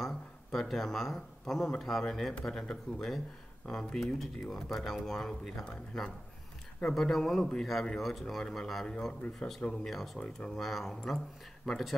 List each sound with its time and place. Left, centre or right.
0.0 s a man's voice: centre
10.1 s speech: centre
10.5 s speech: centre